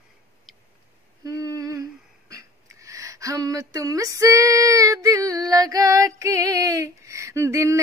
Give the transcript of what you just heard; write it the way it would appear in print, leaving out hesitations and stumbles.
हम तुमसे दिल लगा के दिन।